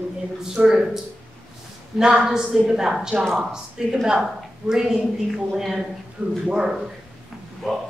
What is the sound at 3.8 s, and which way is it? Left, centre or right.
A woman's voice, centre.